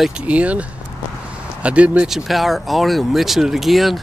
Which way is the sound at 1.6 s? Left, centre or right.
Centre.